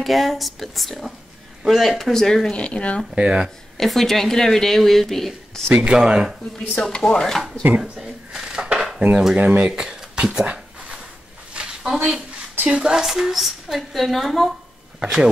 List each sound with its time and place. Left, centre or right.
0.0 s speech: centre
2.5 s speech: left
3.2 s speech: centre
3.7 s speech: centre
5.8 s speech: centre
6.8 s speech: centre
7.8 s speech: centre
8.7 s dishes: centre
9.3 s speech: right
9.8 s speech: centre
10.4 s a sound: right
11.8 s a woman's voice: centre
15.0 s speech: centre